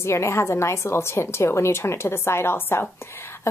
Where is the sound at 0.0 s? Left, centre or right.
Left.